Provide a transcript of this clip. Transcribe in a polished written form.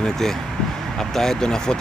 Από τα έντονα φώτα.